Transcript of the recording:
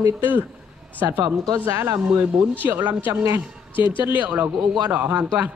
Sản phẩm có giá là 14.500.000, trên chất liệu là gỗ gõ đỏ hoàn toàn.